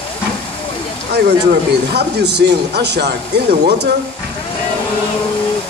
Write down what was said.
I'm going to repeat. Have you seen a shark in the water?